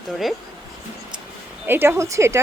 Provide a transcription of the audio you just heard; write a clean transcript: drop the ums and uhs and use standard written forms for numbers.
ভিতরে। এটা হচ্ছে এটা।